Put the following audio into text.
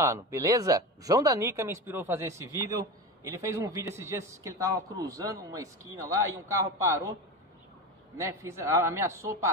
Mano, beleza? João Danica me inspirou a fazer esse vídeo. Ele fez um vídeo esses dias que ele tava cruzando uma esquina lá e um carro parou, né? Ameaçou passar.